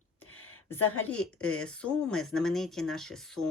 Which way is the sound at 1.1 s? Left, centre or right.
Centre.